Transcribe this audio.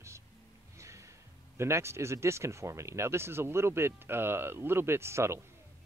The next is a disconformity. Now this is a little bit subtle.